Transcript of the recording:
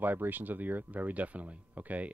Vibrations of the earth? Very definitely. Okay.